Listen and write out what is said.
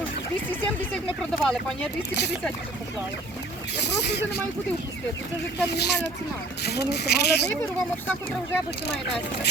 270 ми продавали, пані, я 250 вже поклала. Я просто вже не маю куди впустити. Це вже така мінімальна ціна. Але виберу вам от така, котра вже починає нести.